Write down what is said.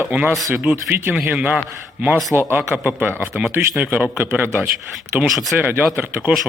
У нас йдуть фітінги на масло АКПП, автоматичної коробки передач, тому що цей радіатор також.